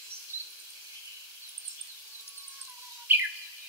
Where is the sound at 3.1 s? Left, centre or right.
Right.